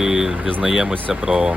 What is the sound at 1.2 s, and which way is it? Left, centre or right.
Speech, right.